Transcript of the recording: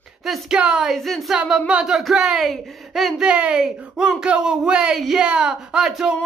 The skies inside my mind are gray, and they won't go away. Yeah, I don't.